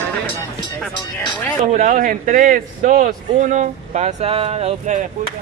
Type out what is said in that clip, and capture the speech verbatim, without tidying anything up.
Los jurados en tres, dos, uno. Pasa la dupla de Pulga.